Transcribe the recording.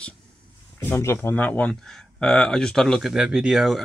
Thumbs up on that one. I just had a look at their video.